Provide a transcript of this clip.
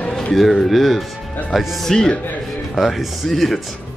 There it is. I see it. I see it.